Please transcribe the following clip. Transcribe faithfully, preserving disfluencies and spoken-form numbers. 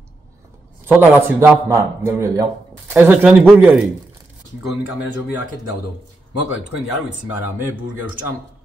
ცოტა გაცივდა, მაგრამ გემრიელია. ესე ჩვენი ბურგერი. მგონი კამერა ჯობია აქეთ დავდო. მოკლედ, თქვენი არ ვიცი, მაგრამ მე ბურგერს ვჭამ.